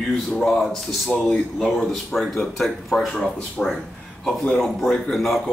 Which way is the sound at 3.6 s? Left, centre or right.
Left.